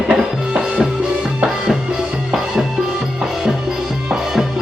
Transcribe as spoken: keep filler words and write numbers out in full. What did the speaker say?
(no speech)